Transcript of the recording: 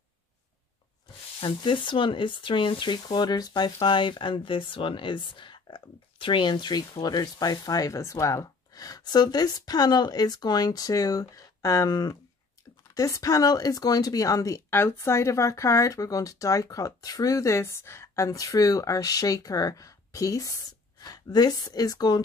And this one is 3 3/4 by 5, and this one is 3 3/4 by 5 as well. So this panel is going to be on the outside of our card. We're going to die cut through this and through our shaker piece. This is going